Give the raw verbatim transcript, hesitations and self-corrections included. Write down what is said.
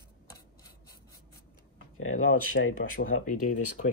Okay, a large shade brush will help you do this quick.